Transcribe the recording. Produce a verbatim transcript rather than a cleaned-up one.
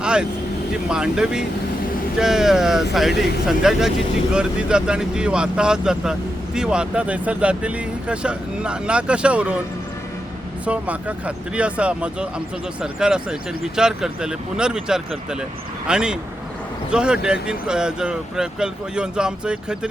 आयज जी मांडवीच्या सायडीक संध्याकाळची जी गर्दी जाता आनी जी वाताहत जाता, ती वाताहत थंयसर जातली ही कशा ना ना कशा उरोन. सो म्हाका खात्री आसा, म्हजो आमचो जो सरकार आसा हेचेर विचार करतले, पुनर्विचार करतले आनी जो हो डेल्टीन जो प्रकल्प येवन जो आमचो एक खंय तरी.